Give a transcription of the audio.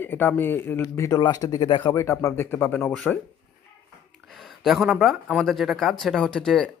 এটা আমি ভিডিওর লাস্টের দিকে দেখাবো, এটা আপনারা দেখতে পাবেন অবশ্যই। তো এখন আমরা আমাদের যেটা কাজ সেটা হচ্ছে যে